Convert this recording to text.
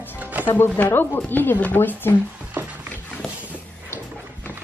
С собой в дорогу или в гости.